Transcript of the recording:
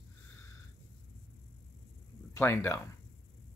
Plain dumb.